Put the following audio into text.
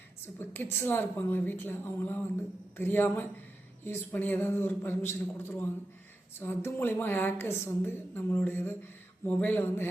So இப்போ கிட்ஸ்லாம் இருப்பாங்களே வீட்டில், அவங்களாம் வந்து தெரியாமல் யூஸ் பண்ணி ஏதாவது ஒரு பர்மிஷன் கொடுத்துருவாங்க. ஸோ அது மூலிமா ஹேக்கர்ஸ் வந்து நம்மளுடைய இது மொபைலை வந்து.